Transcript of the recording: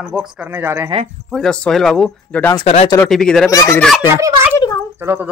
Unbox करने जा रहे हैं। और इधर सोहेल बाबू जो डांस कर रहा है। चलो टीवी किधर है, पहले टीवी देखते हैं। चलो तो।